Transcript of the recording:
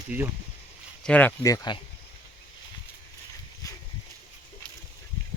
જો જરાક દેખાય.